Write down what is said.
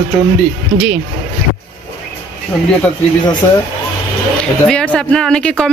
চন্ডি। জি, চন্ডি একটা three piece আছে। Viewers, আপনারা অনেকে।